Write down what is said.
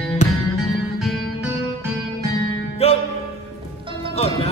Go! Oh,